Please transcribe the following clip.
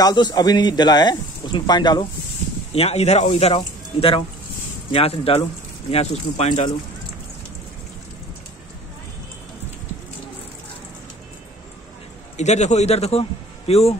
डाल दो, अभी नहीं डला है, उसमें पानी डालो। यहाँ इधर आओ, इधर आओ, इधर आओ, यहाँ से डालो, यहाँ से उसमें पानी डालो। इधर देखो, इधर देखो पीयू।